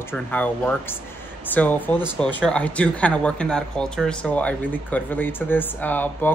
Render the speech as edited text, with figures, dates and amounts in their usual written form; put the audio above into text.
And how it works. So full disclosure, I do kind of work in that culture, so I really could relate to this book.